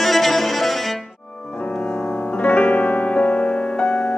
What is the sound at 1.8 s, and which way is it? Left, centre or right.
Music, left.